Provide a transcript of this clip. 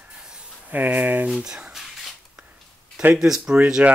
And take this bridge